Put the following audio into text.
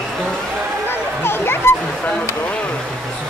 Histórica. Están los dos.